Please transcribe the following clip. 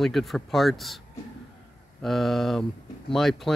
Good for parts. My plan.